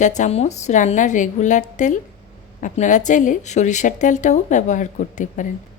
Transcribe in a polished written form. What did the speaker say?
চা চামচ রান্নার রেগুলার তেল। আপনারা চাইলে সরিষার তেলটাও ব্যবহার করতে পারেন।